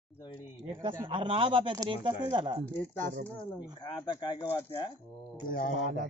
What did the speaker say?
एक तास, अरे ना बाप्या, तर एक तास नाही झाला. एक तास. आता काय गं वात्या?